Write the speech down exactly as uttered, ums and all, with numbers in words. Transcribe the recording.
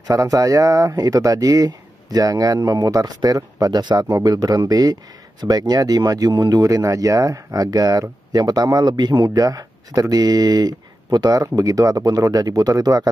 Saran saya itu tadi, jangan memutar setir pada saat mobil berhenti. Sebaiknya dimaju mundurin aja agar yang pertama lebih mudah setir diputar begitu, ataupun roda diputar itu akan.